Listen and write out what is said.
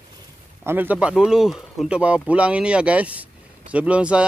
Ambil tempat dulu untuk bawa pulang ini ya guys. Sebelum saya